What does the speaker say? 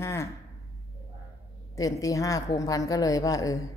5 ตื่นตี 5ครูพันธ์ก็เลยว่าเออ